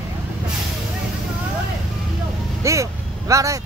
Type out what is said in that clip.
Đi, vào đây.